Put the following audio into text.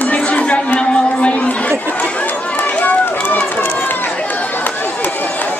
Pictures right now while we're waiting.